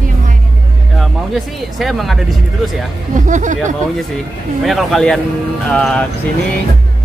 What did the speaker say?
Yang lain itu. Ya, maunya sih saya emang ada di sini terus ya. Ya maunya sih. Makanya kalau kalian kesini.